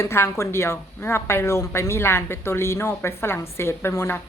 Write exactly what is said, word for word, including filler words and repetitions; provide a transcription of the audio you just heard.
นทางคนเดียว ไม่ว่าไปโรมไปมิลานไปโตริโนไปฝรั่งเศสไปโมนา